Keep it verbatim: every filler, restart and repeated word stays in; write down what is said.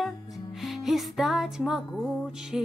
И стать могучей.